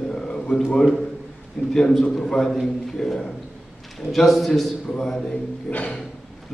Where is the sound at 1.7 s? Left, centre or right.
Centre.